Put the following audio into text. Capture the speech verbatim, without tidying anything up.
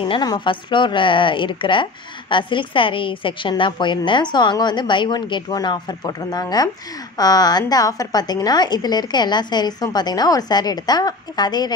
நம்ம first floor இருக்கிற silk saree section தான் போயிருந்தேன். ஸோ அங்கே வந்து buy one get one offer போட்டிருந்தாங்க. அந்த ஆஃபர் பார்த்திங்கன்னா இதில் இருக்க எல்லா சாரீஸும் பார்த்திங்கன்னா ஒரு saree எடுத்தால் அதே.